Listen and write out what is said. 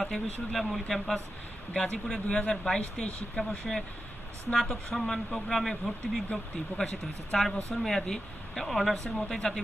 জাতীয় বিশ্ববিদ্যালয় মূল ক্যাম্পাস গাজীপুরে 2022-23 শিক্ষাবর্ষে স্নাতক সম্মান প্রোগ্রামে ভর্তি বিজ্ঞপ্তি প্রকাশিত হয়েছে। 4 বছর মেয়াদি, এটা অনার্সের মতোই জাতীয়।